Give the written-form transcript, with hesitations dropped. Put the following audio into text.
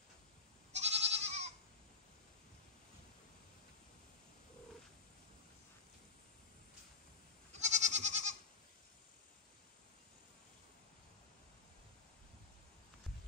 (no speech)